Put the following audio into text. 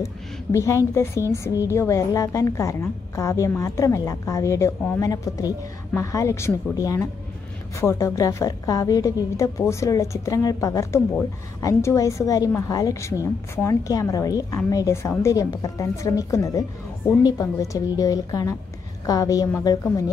Behind the scenes video വൈറലാകാൻ കാരണം കാവ്യ മാത്രമല്ല, കാവ്യയുടെ ഓമനപുത്രി മഹാലക്ഷ്മി കൂടിയാണ്. ഫോട്ടോഗ്രാഫർ കാവ്യയുടെ വിവിധ പോസിലുള്ള ചിത്രങ്ങൾ പകർത്തുമ്പോൾ 5 വയസ്സുകാരി മഹാലക്ഷ്മിയും ഫോൺ ക്യാമറ വഴി അമ്മയുടെ സൗന്ദര്യം പകർത്താൻ ശ്രമിക്കുന്നത് ഉണ്ണി പങ്കുവച്ച വീഡിയോയിൽ കാണാം. കാവ്യയും മകൾക്ക് മുന്നിൽ.